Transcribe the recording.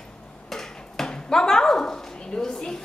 เบาๆ ไหนดูสิ